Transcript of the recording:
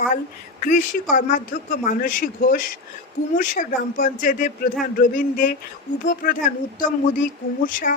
পাল, কৃষি কর্মাধ্যক্ষ মানসী ঘোষ, কুমুরশা গ্রাম পঞ্চায়েতের প্রধান রবীন দে, উপপ্রধান উত্তম মুদি, কুমুরশা।